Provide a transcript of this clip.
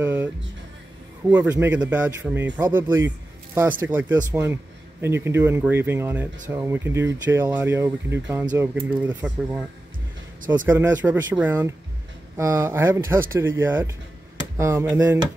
Whoever's making the badge for me, probably plastic like this one, and you can do engraving on it. So we can do JL Audio, we can do Gonzo, we can do whatever the fuck we want. So it's got a nice rubber surround. I haven't tested it yet. And then